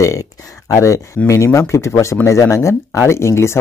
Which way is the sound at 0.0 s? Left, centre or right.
Left.